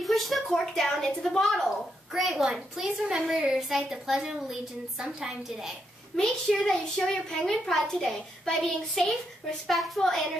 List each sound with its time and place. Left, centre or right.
0.0 s a woman's voice: centre
2.1 s a woman's voice: centre
6.1 s a child's voice: centre